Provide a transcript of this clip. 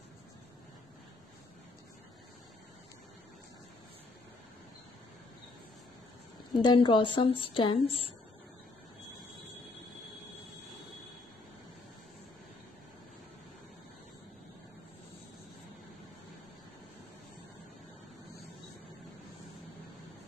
Then draw some stems.